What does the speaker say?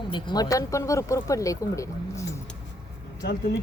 मटण पण भरपूर पडलंय कोंबडीला. चालतं मी.